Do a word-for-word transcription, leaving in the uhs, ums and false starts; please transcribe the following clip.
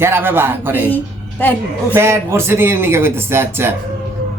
কেরা বেবা করে? পেট। পেট ভরছে নিয়ে নিকে কইতেছে। আচ্ছা।